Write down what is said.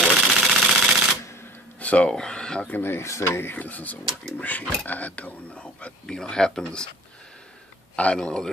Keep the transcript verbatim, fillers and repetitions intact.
Working. So how can they say this is a working machine? I don't know, but you know, happens. I don't know.